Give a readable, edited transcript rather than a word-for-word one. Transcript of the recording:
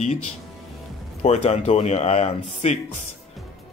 Beach, Port Antonio Iron 6.